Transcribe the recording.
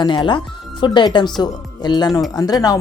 ಅಲ್ಲ, food items ಎಲ್ಲನೂ ಅಂದರೆ ನಾವು.